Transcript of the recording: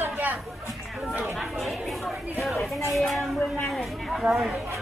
Cái này 10 ngàn này. Rồi.